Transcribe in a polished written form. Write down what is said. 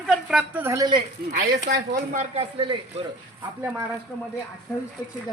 प्राप्त झालेले, ISI hallmark असलेले, आपल्या महाराष्ट्रामध्ये 28 पेक्षा.